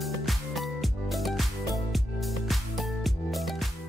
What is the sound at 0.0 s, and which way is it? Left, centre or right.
Music, centre.